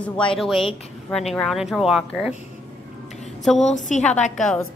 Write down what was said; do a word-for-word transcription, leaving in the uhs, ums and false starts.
Wide awake, running around in her walker. So we'll see how that goes.